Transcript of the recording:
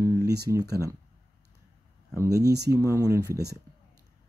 Li suñu kanam, xam nga ñii 6 mois moo leen fi dese.